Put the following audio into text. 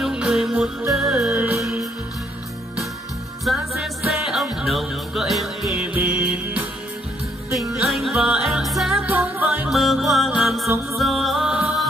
Người muôn đời giá sẽ ấm nồng có em kề bên, tình anh và em sẽ không phai mờ qua ngàn sóng gió.